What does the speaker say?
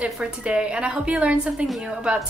It for today, and I hope you learned something new about